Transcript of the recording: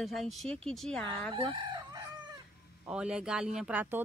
Eu já enchi aqui de água. Olha, é galinha pra todo.